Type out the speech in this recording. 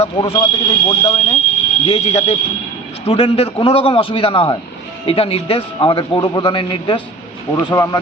পৌরসভা থেকে সেই বোর্ডটাও এনে দিয়েছি যাতে স্টুডেন্টদের কোনো রকম অসুবিধা না হয়। এটা নির্দেশ, আমাদের পৌরপ্রধানের নির্দেশ। পৌরসভা আমরা।